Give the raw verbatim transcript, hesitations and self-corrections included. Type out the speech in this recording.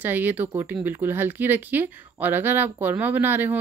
चाहिए तो कोटिंग बिल्कुल हल्की रखिए। और अगर आप कौरमा बना रहे हो।